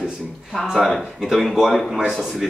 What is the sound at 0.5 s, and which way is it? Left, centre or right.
A woman's voice, centre.